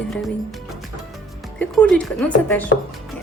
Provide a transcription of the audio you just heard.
Гривень. Фікулечка, ну це теж.